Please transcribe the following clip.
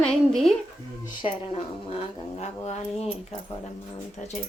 అయింది. శరణమ్మ గంగా భవాని కాపాడమ్మ అంతా.